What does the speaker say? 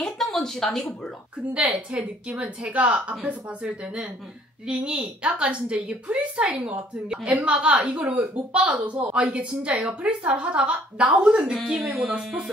했던 건지 난 이거 몰라. 근데 제 느낌은 제가 앞에서 봤을 때는 링이 약간 진짜 이게 프리스타일인 것 같은 게 엠마가 이거를 못 받아줘서 아, 이게 진짜 얘가 프리스타일 하다가 나오는 느낌이구나 싶었어요.